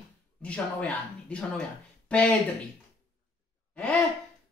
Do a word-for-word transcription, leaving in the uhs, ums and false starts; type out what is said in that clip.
diciannove anni, diciannove anni. Pedri, eh?